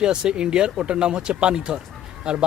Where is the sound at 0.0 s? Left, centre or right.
Centre.